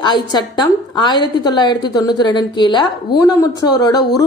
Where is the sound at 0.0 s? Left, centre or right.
Centre.